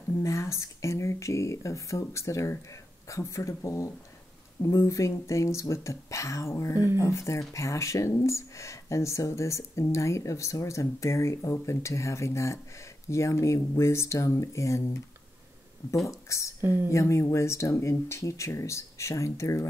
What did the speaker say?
Mask energy of folks that are comfortable moving things with the power of their passions. And so this Knight of Swords, I'm very open to having that yummy wisdom in books, yummy wisdom in teachers shine through.